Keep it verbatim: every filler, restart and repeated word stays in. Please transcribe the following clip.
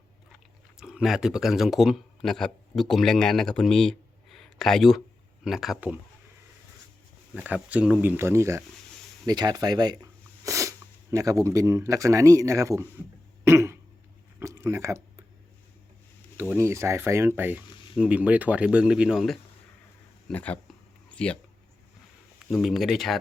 หน้าตึกประกันสังคมนะครับอยู่กรมแรงงานนะครับเพิ่นมี ขายอยู่นะครับผม นะครับ ซึ่งนุ่มบิมตอนนี้ก็ได้ชาร์จไฟไว้ นะครับ ผมเป็นลักษณะนี้นะครับผม นะครับ ตัวนี้สายไฟมันไปนุ่มบิมไม่ได้ถอดให้เบิ้งเด้อพี่น้องเด้อ นะครับ เสียบ นุ่มบิมก็ได้ชาร์จ